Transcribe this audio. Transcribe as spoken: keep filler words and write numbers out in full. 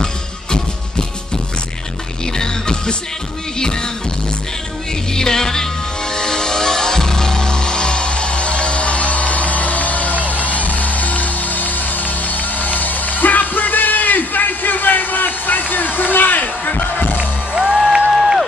Property! Thank you very much. Thank you. Good night.